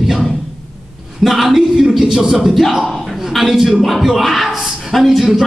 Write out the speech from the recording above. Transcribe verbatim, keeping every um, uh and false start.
Him. Now, I need you to get yourself together. I need you to wipe your eyes. I need you to dry.